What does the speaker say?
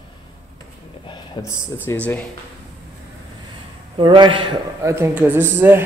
It's easy. Alright, I think this is it.